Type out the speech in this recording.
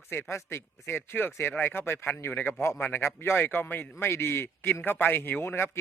เศษพลาสติกเศษเชือกเศษอะไรเข้าไปพันอยู่ในกระเพาะมันนะครับ ย่อยก็ไม่ดีกินเข้าไปหิวนะครับ